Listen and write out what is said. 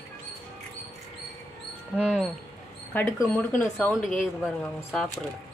கடுக்கு முடுக்குன்னு sound கேட்குது பாருங்க அவங்க சாப்பிட்றது.